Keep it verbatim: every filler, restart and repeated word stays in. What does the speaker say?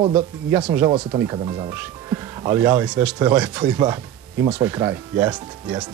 Da, ja sam želeo da se to nikada ne završi. Ali ja i sve što je lepo ima. Ima svoj kraj. Jest, jest.